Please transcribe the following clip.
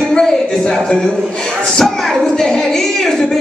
Read this afternoon. Somebody wish they had ears to be.